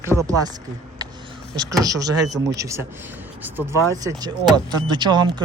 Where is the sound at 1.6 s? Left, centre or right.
Centre.